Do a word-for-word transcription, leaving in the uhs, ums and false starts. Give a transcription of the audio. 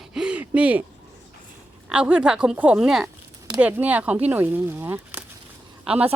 นี่ เอาพืชผักขมๆเนี่ย เด็ดเนี่ยของพี่หนุ่ยนี่นะ เอามา